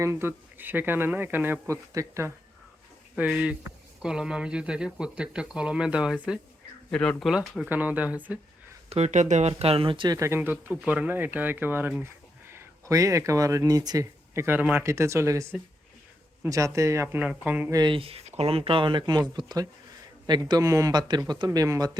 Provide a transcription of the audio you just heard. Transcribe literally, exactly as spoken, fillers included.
কিন্তু সেখানে না, এখানে প্রত্যেকটা এই কলম আমি যদি দেখি প্রত্যেকটা কলমে দেওয়া হয়েছে এই রডগুলো, ওইখানেও দেওয়া হয়েছে। তো এটা দেওয়ার কারণ হচ্ছে এটা কিন্তু উপরে না, এটা একেবারে হয়ে একেবারে নিচে, একেবারে মাটিতে চলে গেছে, যাতে আপনার এই কলমটা অনেক মজবুত হয়, একদম মোমবাতির মতো, মোমবাতি।